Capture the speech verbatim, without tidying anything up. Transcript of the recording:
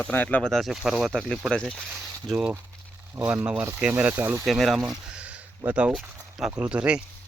એટલા બધા છે, ફરવા તકલીફ પડે છે. જો અવારનવાર કેમેરા ચાલુ કેમેરામાં બતાવો આખરું તો રે.